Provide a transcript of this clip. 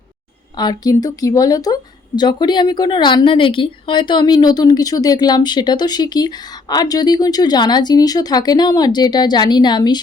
আর কিন্তু কি বলো তো, যখনই আমি কোনো রান্না দেখি, হয়তো আমি নতুন কিছু দেখলাম, সেটা তো শিখি। আর যদি কিছু জানা জিনিসও থাকে না আমার, যেটা জানি না আমি।